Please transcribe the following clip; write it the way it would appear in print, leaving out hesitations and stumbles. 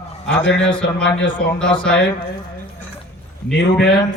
આદરણીય સન્માન્ય સોમદાસ સાહેબ, નીરુબેન.